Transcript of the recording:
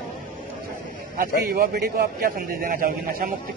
आज की युवा पीढ़ी को आप क्या संदेश देना चाहोगे नशा मुक्ति?